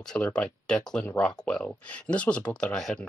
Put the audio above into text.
Killer by Declan Rockwell. And this was a book that I hadn't